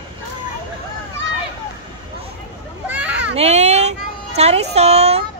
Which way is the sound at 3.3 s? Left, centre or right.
Right.